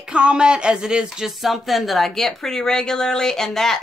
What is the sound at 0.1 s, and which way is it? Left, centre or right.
A woman's voice, right.